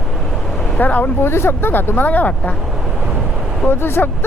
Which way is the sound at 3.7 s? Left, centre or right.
Left.